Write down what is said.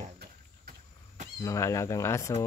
Mga alagang aso.